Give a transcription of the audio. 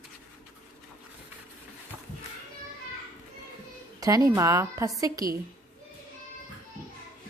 Tanimaa pasiki.